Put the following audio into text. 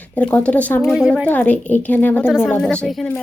তাহলে কতটা সামনে বলো তো? আর এইখানে আমাদের মেলা বসে।